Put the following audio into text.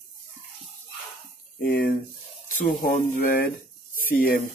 in 200 cm.